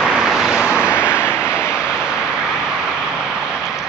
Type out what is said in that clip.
(no speech)